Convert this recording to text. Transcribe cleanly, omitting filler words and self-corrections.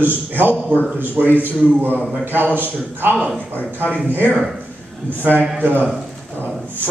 Helped work his way through Macalester College by cutting hair. In fact,